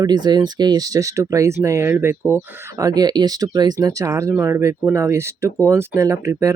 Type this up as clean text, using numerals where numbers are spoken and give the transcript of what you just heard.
ಡಿಸೈನ್ಸ್ಗೆ ಎಷ್ಟೆಷ್ಟು ಪ್ರೈಸ್ನ ಹೇಳಬೇಕು, ಹಾಗೆ ಎಷ್ಟು ಪ್ರೈಸ್ನ ಚಾರ್ಜ್ ಮಾಡಬೇಕು, ನಾವು ಎಷ್ಟು ಕೋನ್ಸ್ನೆಲ್ಲ ಪ್ರಿಪೇರ್.